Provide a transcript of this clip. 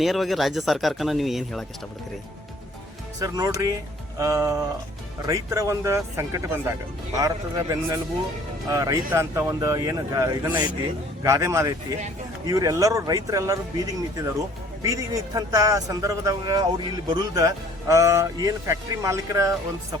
ನೇರವಾಗಿ ರಾಜ್ಯ ಸರ್ಕಾರಕ್ಕನ ನೀವು ಏನು ಹೇಳಕ್ಕೆ ಇಷ್ಟಪಡ್ತೀರಿ? ಸರ್ ನೋಡ್ರಿ, ರೈತರ ಒಂದು ಸಂಕಟ ಬಂದಾಗ ಭಾರತದ ಬೆನ್ನೆಲುಬು ರೈತ ಅಂತ ಒಂದು ಏನು ಇದನ್ನ ಐತಿ, ಗಾದೆ ಮಾತೈತಿ. ಇವರೆಲ್ಲರೂ ರೈತರೆಲ್ಲರೂ ಬೀದಿಗೆ ನಿಂತಿದ್ದರು. ಬೀದಿಗೆ ನಿಂತಂತ ಸಂದರ್ಭದಾಗ ಅವ್ರು ಇಲ್ಲಿ ಬರುಲ್ದ ಏನು ಫ್ಯಾಕ್ಟ್ರಿ ಮಾಲೀಕರ ಒಂದು.